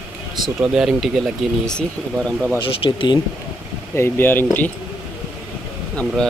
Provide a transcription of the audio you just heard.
ছোটো বেয়ারিংটিকে লাগিয়ে নিয়েছি। এবার আমরা 62-3 এই বেয়ারিংটি আমরা।